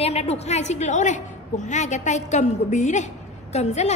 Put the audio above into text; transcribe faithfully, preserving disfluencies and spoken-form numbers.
Em đã đục hai chiếc lỗ này của hai cái tay cầm của bí này, cầm rất là.